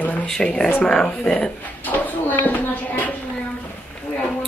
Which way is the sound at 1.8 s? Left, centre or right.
Left.